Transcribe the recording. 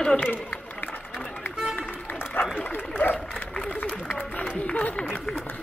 Zł.